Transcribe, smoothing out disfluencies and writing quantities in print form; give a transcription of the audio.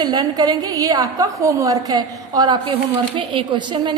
Learn करेंगे। ये आपका होमवर्क है और आपके होमवर्क में एक क्वेश्चन मैंने।